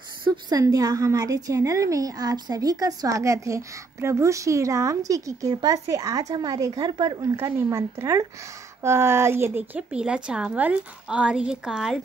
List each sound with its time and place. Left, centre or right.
0.3 s a woman's voice: right
6.3 s speech: right
7.3 s speech: right
9.8 s a woman's voice: centre